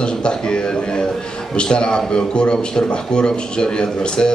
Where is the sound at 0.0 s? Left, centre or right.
Left.